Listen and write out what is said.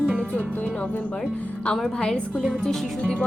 মানে 14ই নভেম্বর। আমার ভাইয়ের স্কুলে হচ্ছে শিশু দিবস।